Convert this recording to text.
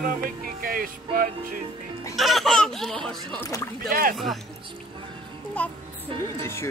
Ki kell is pancsizni. Yes!